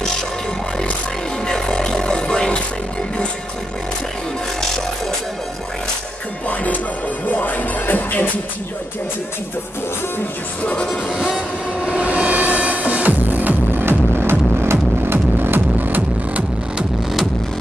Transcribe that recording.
Shut your mind insane, never give a lame, same we musically maintain. Shuffles and the right, combined is number one. An entity, identity, the force that leaves you stunned.